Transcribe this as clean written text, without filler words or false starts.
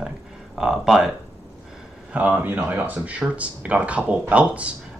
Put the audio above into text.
But you know, I got some shirts. I got a couple belts.